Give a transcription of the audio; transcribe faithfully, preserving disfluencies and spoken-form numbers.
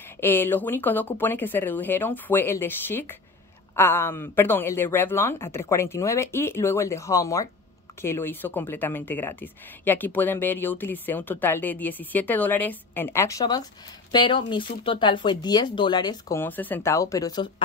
Eh, los únicos dos cupones que se redujeron fue el de Schick, um, perdón, el de Revlon a tres cuarenta y nueve y luego el de Hallmark, que lo hizo completamente gratis. Y aquí pueden ver, yo utilicé un total de diecisiete dólares en Extra Bucks, pero mi subtotal fue diez dólares con once centavos, pero eso